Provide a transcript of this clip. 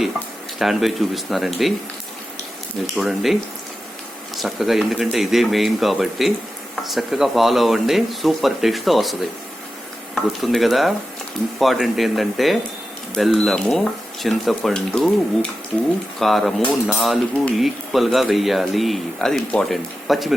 Stand by చూపిస్తున్నారండి. మీరు చూడండి చక్కగా, ఎందుకంటే ఇదే మెయిన్ కాబట్టి చక్కగా ఫాలో అవ్వండి, సూపర్ టేస్ట్తో వస్తుంది. గుర్తుంది కదా, ఇంపార్టెంట్ ఏంటంటే బెల్లము, చింతపండు, ఉప్పు, కారము 4 ఈక్వల్గా వెయ్యాలి, అది ఇంపార్టెంట్. పచ్చిమిరప.